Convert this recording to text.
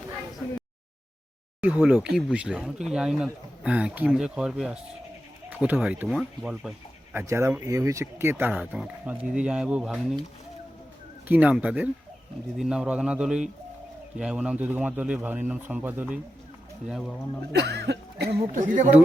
কি হলো, কি বুঝলে? আমি ঠিক জানি না তো। হ্যাঁ, কি? আজকে খবর পেয়ে আসছি। কোথায় বাড়ি তোমার? বল পাই। আর যারা এ হয়েছে, কে তারা তোমাকে? আমার দিদি, জামাইবাবু, ভাগ্নি। কি নাম তাদের? দিদির নাম রদনা দলুই, জামাইবাবুর নাম দুধকুমার দলুই, ভাগ্নির নাম শম্পা দলুই, জামাইবাবু বাবার নাম তো জানি না। দু।